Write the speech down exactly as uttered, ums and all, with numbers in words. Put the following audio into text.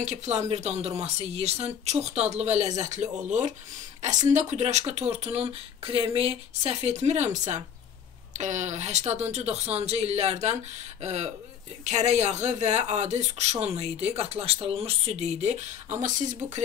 Ki plambir dondurması yeyirsən, çox dadlı və ləzzətli olur. Əslində kudraşka tortunun kremi, səhv etmirəmsə, səksən-ci doxsanıncı illərdən kərə yağı və adi skuşonla idi, qatlaşdırılmış süd idi. Amma siz bu kremi